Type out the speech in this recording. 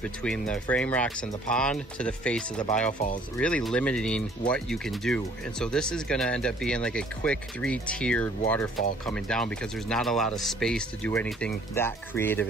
Between the frame rocks and the pond to the face of the biofalls, really limiting what you can do. And so this is gonna end up being like a quick three-tiered waterfall coming down because there's not a lot of space to do anything that creative.